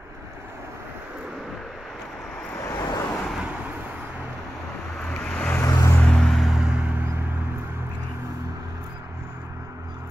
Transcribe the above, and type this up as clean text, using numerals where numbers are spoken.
(no speech)